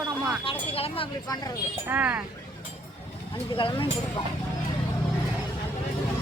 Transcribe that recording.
கடைசி கிழமை அப்படி பண்ணுறது. ஆ. 5 கிழமையும் கொடுப்போம்.